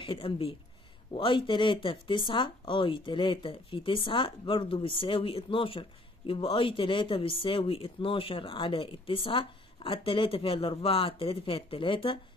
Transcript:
أمبير. و I 3 في 9، I 3 في 9 برضو بتساوي 12، يبقى I 3 بتساوي 12 على التسعة، على التلاتة فيها الأربعة، على التلاتة فيها التلاتة.